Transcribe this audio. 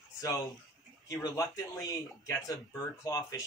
So he reluctantly gets a bird claw fish.